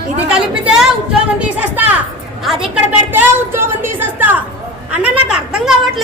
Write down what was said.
ఇది కలిపితే ఉద్యోగం తీసేస్తా, అది ఇక్కడ పెడితే ఉద్యోగం తీసేస్తా అన్న నాకు అర్థం కావట్లేదు.